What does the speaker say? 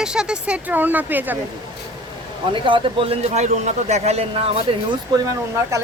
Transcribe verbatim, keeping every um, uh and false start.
এর সাথে সেট ওড়না পেয়ে যাবেন। অনেকে হয়তো বললেন যে ভাই, ওড়না তো দেখাইলেন না। আমাদের হিউজ পরিমাণ ওড়নার।